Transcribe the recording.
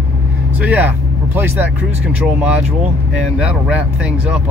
So yeah, replace that cruise control module, and that'll wrap things up.